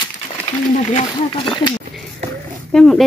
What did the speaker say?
Peb mus de.